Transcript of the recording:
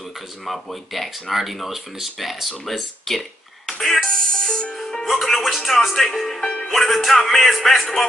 Because it's my boy Dax, and I already know it's from the spaz, so let's get it. Welcome to Wichita State, one of the top men's basketball.